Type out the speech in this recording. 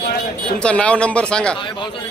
तुमचा नाव, नंबर सांगा.